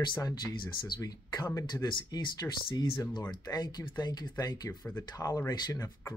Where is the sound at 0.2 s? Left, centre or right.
Left.